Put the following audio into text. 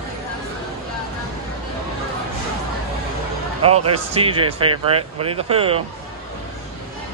Oh, there's CJ's favorite, Winnie the Pooh.